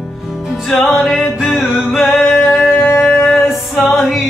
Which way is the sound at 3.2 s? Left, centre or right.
Left.